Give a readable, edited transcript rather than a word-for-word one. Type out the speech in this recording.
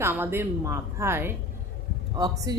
আমাদের মাথায় অক্সিজেন।